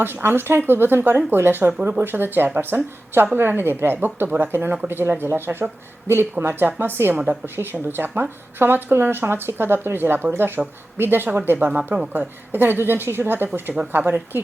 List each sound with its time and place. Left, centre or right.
0.0 s a woman's voice: right